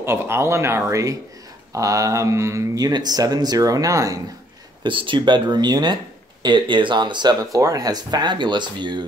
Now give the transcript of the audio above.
Of Alinari, unit 709. This two-bedroom unit, it is on the 7th floor and has fabulous views.